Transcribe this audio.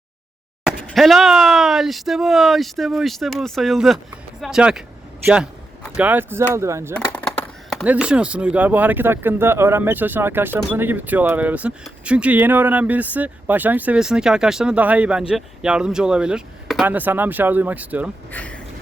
Helal! İşte bu, işte bu, işte bu sayıldı. Çak. Gel. Gayet güzeldi bence. Ne düşünüyorsun Uygar? Bu hareket hakkında öğrenmeye çalışan arkadaşlarımıza ne gibi tüyolar verebilirsin? Çünkü yeni öğrenen birisi başlangıç seviyesindeki arkadaşlarına daha iyi bence yardımcı olabilir. Ben de senden bir şeyler duymak istiyorum.